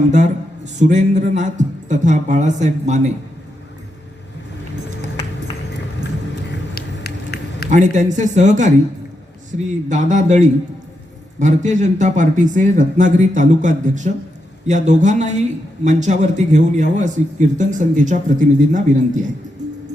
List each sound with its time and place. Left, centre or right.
0.1 s speech: right
6.7 s a sound: left
7.7 s speech: right